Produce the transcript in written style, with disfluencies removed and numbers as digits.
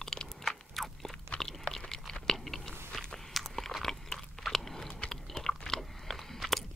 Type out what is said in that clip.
(no speech)